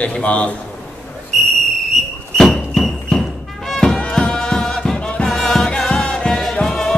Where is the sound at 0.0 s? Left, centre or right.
Left.